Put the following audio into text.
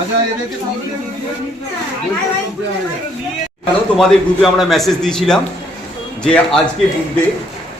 তোমাদের গ্রুপে আমরা মেসেজ দিয়েছিলাম যে আজকে বুক ডে।